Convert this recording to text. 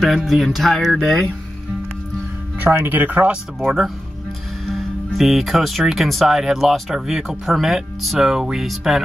Spent the entire day trying to get across the border. The Costa Rican side had lost our vehicle permit, so we spent